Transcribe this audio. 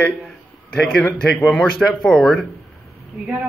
Take one more step forward. You gotta.